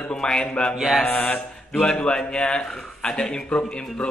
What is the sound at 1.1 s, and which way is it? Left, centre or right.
Speech, left.